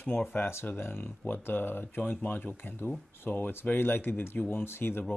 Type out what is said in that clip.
More faster than what the joint module can do. So it's very likely that you won't see the